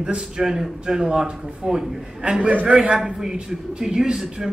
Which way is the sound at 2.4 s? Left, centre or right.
Right.